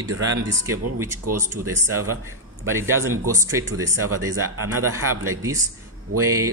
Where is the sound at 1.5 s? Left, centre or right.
Right.